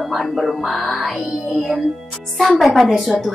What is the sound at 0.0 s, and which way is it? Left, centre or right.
Speech, centre.